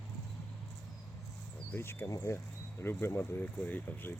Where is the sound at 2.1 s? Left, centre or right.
Left.